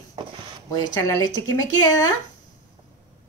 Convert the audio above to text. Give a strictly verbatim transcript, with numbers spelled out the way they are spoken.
Voy a echar la leche que me queda.